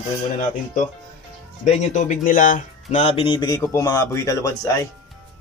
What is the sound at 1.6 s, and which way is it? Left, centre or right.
Speech, left.